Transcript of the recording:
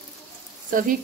सभी।